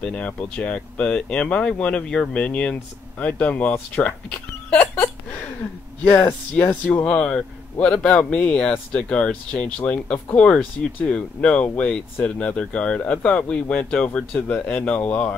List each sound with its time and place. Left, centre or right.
0.0 s speech: centre
6.5 s speech: centre